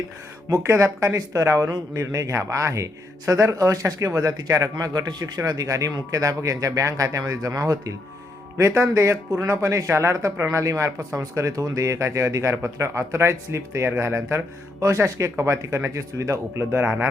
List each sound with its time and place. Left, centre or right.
0.5 s speech: right
5.4 s speech: right
8.5 s speech: right